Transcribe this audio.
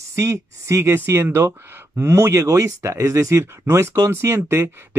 Sí sigue siendo muy egoísta, es decir, no es consciente de